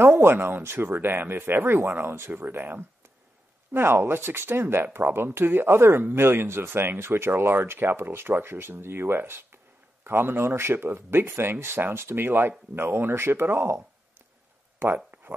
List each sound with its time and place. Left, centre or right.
0.0 s speech: right